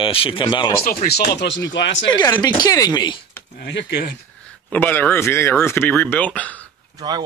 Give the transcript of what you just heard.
should come down a little. It's still pretty solid. Throw some new glass in it. You gotta be kidding me. No, you're good. What about the roof? You think the roof could be rebuilt? Drywall.